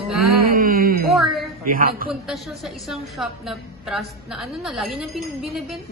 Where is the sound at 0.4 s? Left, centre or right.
Right.